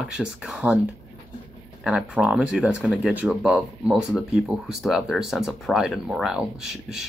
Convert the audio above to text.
Obnoxious cunt. And I promise you that's going to get you above most of the people who still have their sense of pride and morale.